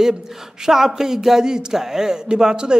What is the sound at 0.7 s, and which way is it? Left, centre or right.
A man's voice, centre.